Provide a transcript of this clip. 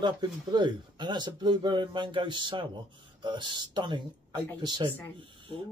Up in Blue, and that's a blueberry mango sour at a stunning 8%. 8%.